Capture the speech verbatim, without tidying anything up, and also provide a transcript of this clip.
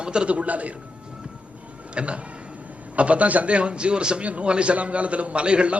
சமுத்திரத்துக்குள்ளால இருக்கு. என்ன அப்பதான் சந்தேகம் வந்துச்சு. ஒரு சமயம் நூஹ் அலைஹிஸ்ஸலாம் காலத்துல மலைகள்லாம்.